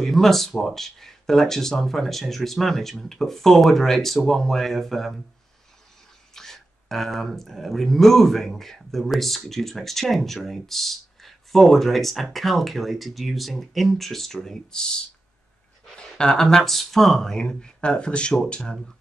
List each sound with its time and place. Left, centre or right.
0.0 s speech: centre
6.3 s speech: centre
16.0 s speech: centre